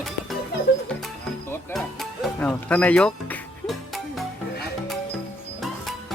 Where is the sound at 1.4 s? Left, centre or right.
Centre.